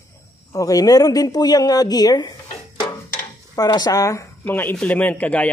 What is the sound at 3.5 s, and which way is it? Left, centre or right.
Speech, left.